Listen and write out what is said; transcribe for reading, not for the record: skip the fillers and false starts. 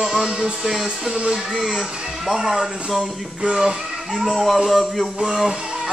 Understand, spin them again. My heart is on you, girl. You know I love your world.